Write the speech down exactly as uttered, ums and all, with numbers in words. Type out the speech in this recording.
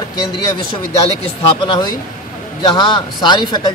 केंद्रीय विश्वविद्यालय की स्थापना हुई, जहां सारी फैकल्टी।